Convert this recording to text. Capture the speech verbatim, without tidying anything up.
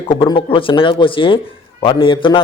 కొబ్బరి ముక్కలు చిన్నగా కోసి వాటిని వేపుతున్నారు.